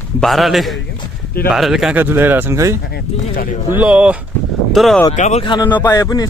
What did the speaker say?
भाराले कहाँ कहाँ झुलाइरहेछन् खै। ल तर काबल खान नपाए पनि।